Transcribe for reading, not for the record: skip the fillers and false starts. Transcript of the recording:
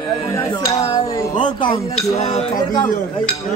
Welcome to our pavilion.